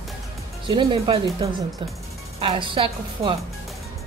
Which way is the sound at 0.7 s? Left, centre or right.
Centre.